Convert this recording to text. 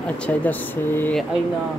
अच्छा, इधर से आईना।